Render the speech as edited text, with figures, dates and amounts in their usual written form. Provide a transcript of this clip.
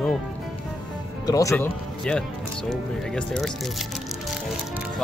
No. Good ultra though. Yeah, so I guess they are scale.